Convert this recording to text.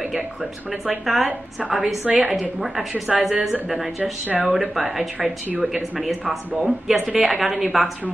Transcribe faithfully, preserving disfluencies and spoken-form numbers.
get clips when it's like that. So obviously I did more exercises than I just showed, but I tried to get as many as possible. Yesterday I got a new box from